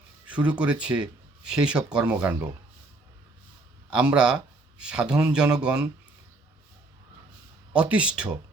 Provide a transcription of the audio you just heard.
শুরু করেছে সেই সব কর্মকাণ্ড। আমরা সাধারণ জনগণ অতিষ্ঠ।